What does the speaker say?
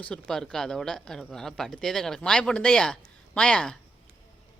சுறுசுறுப்பாக இருக்கா. அதோட படுத்தே தான் கிடக்கு. மாயா பொண்ணு இந்தையா மாயா.